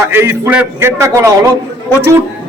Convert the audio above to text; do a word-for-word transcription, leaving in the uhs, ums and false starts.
এই স্কুলের গেটটা খোলা হলো, প্রচুর।